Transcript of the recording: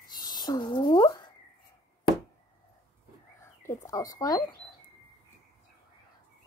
So. Jetzt ausrollen.